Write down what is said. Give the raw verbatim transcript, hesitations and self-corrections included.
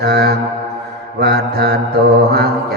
ตัง วัฏทันโตหัง